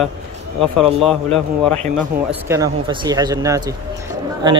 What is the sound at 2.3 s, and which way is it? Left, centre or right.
Speech, centre.